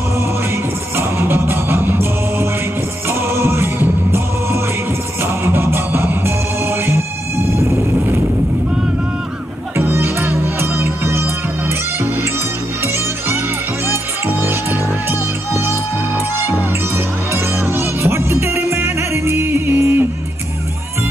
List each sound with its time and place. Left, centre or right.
0.9 s music: right
9.8 s music: right
13.8 s music: right
17.3 s music: right